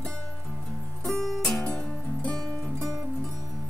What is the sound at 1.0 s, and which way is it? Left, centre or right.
Music, centre.